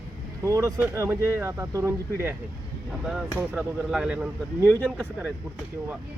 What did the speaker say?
थोडंसं म्हणजे आता तरुण जी पिढी आहे, आता संसारात वगैरे लागल्यानंतर नियोजन कसं करायचं पुढचं किंवा?